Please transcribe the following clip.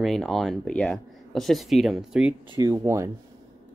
Remain on, but yeah. Let's just feed him. 3, 2, 1.